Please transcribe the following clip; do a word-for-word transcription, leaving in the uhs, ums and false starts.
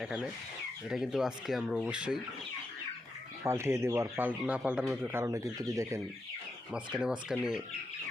এখানে। এটা কিন্তু আজকে আমরা অবশ্যই পাল্টিয়ে দেবো। আর পাল না পাল্টানোর কারণে কিন্তু যে দেখেন মাঝখানে মাঝখানে।